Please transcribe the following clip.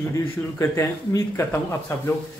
Video शुरू करते हैं। उम्मीद करता हूँ आप सब लोग।